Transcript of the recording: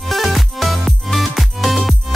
(no speech)